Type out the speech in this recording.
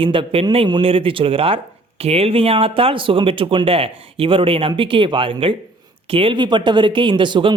இந்த பெண்ணை முன்னிறுத்தி சொல்கிறார். கேள்வி ஞானத்தால் சுகம் பெற்றுக்கொண்ட இவருடைய நம்பிக்கையை பாருங்கள். கேள்விப்பட்டவருக்கே இந்த சுகம்.